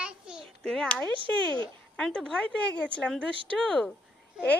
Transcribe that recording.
তুমি আয়ুষী? আমি তো ভয় পেয়ে গেছিলাম, দুষ্টু। এই।